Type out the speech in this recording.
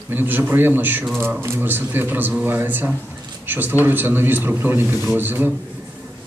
Мені дуже приємно, що університет розвивається, що створюються нові структурні підрозділи.